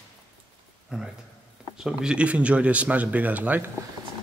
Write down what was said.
Alright. So if you enjoyed this, smash a big ass like.